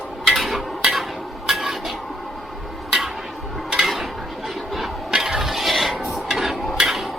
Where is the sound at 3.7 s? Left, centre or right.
Centre.